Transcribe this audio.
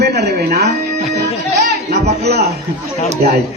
రేవేనా నా పక్కల.